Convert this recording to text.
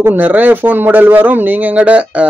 நிறைய phone model வரும். நீங்கள் எங்கட.